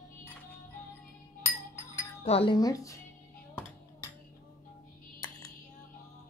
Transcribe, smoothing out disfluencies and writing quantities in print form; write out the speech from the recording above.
काली मिर्च।